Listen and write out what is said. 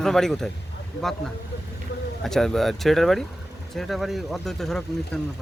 আপনার বাড়ি কোথায়? বাতনা। আচ্ছা, ছেলেটার বাড়ি? ছেলেটার বাড়ি অদ্বৈত সড়ক, নিত্যানন্দ।